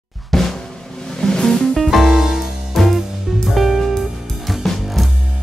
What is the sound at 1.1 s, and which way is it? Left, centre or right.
Music, centre.